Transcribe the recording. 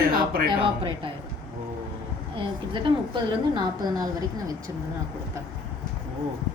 Evaporate ஆகும். Evaporate ஆயிடும். கிட்டத்தட்ட 30லேருந்து 40 நாள் வரைக்கும் நான் வச்சிருந்து நான் கொடுப்பேன். ஓ.